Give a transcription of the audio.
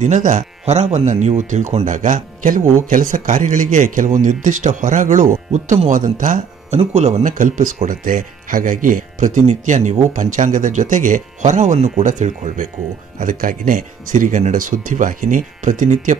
ದಿನದ ಹೊರವನ್ನು ನೀವು ತಿಳ್ಕೊಂಡಾಗ ಕೆಲವು ಕೆಲಸ ಕಾರ್ಯಗಳಿಗೆ ಕೆಲವು ನಿರ್ದಿಷ್ಟ ಹೊರಗಳು ಉತ್ತಮವಾದಂತಹ ಅನುಕೂಲವನ್ನು ಕಲ್ಪಿಸಿಕೊಡುತ್ತೆ. ಹಾಗಾಗಿ ಪ್ರತಿನಿತ್ಯ ನೀವು ಪಂಚಾಂಗದ ಜೊತೆಗೆ ಹೊರವನ್ನು ಕೂಡ ತಿಳ್ಕೊಳ್ಬೇಕು. ಅದಕ್ಕಾಗಿಯೇ ಸಿರಿಗನ್ನಡ ಸುದ್ದಿವಾಹಿನಿ ಪ್ರತಿನಿತ್ಯ.